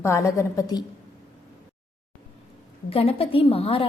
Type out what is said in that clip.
Balaganapathi. Ganapati.